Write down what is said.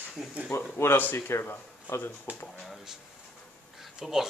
What else do you care about other than football? Man, football's.